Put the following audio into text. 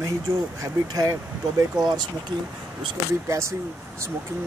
नहीं जो हैबिट है टोबैको और स्मोकिंग, उसको भी पैसिव स्मोकिंग।